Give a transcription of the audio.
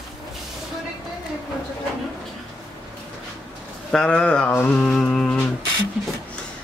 Bu börekleri nereye koyacak bilmiyorum ki. Tararam.